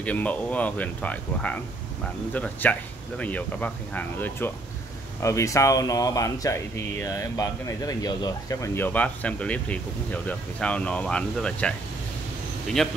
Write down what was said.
Cái mẫu huyền thoại của hãng bán rất là chạy, rất là nhiều các bác khách hàng ưa chuộng. Vì sao nó bán chạy thì em bán cái này rất là nhiều rồi, chắc là nhiều bác xem clip thì cũng hiểu được vì sao nó bán rất là chạy. Thứ nhất.